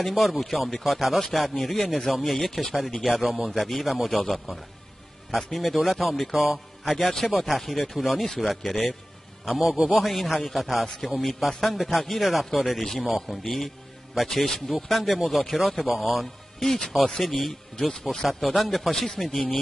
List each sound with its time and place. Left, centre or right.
0.0 s a man's voice: centre
9.8 s a man's voice: right
10.0 s a man's voice: centre
18.4 s a man's voice: centre
18.9 s speech: centre